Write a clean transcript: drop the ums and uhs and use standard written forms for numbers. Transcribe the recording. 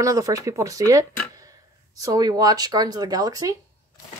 One of the first people to see it. So we watched Guardians of the Galaxy.